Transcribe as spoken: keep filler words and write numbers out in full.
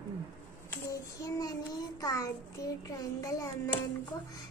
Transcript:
देखिए मैंने ये काट दी ट्रायंगल। अब मैं इनको।